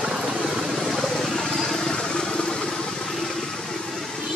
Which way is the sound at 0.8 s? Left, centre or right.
Centre.